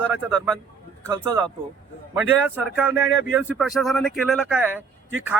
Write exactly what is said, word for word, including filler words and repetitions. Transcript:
हजाराच्या दरम्यान खर्च जातो. म्हणजे या सरकारने आणि या बीएमसी प्रशासनाने केलेलं काय आहे की खा.